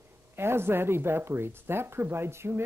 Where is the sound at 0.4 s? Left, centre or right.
Right.